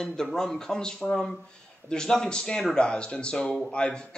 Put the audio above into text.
The rum comes from. There's nothing standardized, and so I've